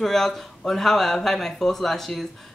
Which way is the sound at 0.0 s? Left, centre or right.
Centre.